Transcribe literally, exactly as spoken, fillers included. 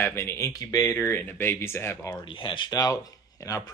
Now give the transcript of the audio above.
Have in the incubator and the babies that have already hatched out. And I